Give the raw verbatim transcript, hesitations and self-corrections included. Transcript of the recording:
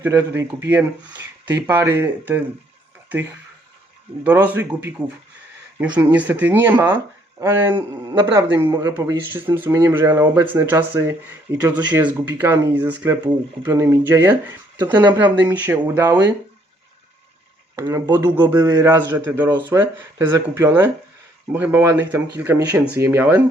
Które tutaj kupiłem, tej pary, te, tych dorosłych gupików już niestety nie ma, ale naprawdę mogę powiedzieć z czystym sumieniem, że ja na obecne czasy i to, co się z gupikami ze sklepu kupionymi dzieje, to te naprawdę mi się udały, bo długo były raz, że te dorosłe, te zakupione, bo chyba ładnych tam kilka miesięcy je miałem.